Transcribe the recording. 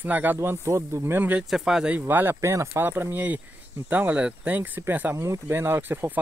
Finagado o ano todo, do mesmo jeito que você faz aí, vale a pena? Fala pra mim aí. Então, galera, tem que se pensar muito bem na hora que você for